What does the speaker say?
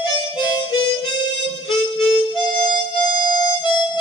(no speech)